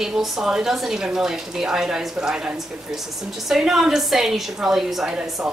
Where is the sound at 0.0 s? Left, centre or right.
Centre.